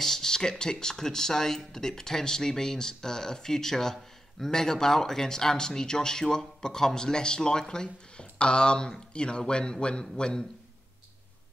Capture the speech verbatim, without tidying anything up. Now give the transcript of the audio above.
Skeptics could say that it potentially means uh, a future mega bout against Anthony Joshua becomes less likely. Um, you know, when when when.